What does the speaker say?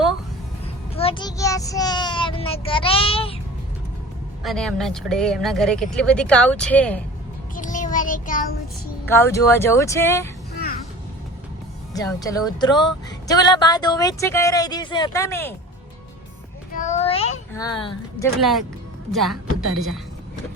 પહોંચી ગયા છે એમના ઘરે. અને એમના જોડે એમના ઘરે કેટલી બધી કાઉ છે. કેટલી વાર કાઉ છે. કાઉ જોવા જવું છે? હા. જાઓ, ચલો ઉતરો. જો પેલા બા દોવે જ છે, કઈ રહી દિવસે હતા ને. રોવે. હા, જો પેલા, જા ઉતર જા.